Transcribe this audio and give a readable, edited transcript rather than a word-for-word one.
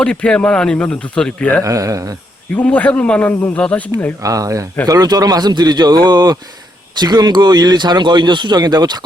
서리 피해만 아니면 늦서리 피해. 예. 이거 뭐 해볼 만한 농사다 싶네요. 아, 예. 결론적으로 말씀드리죠. 지금 그 1, 2차는 거의 이제 수정이 되고.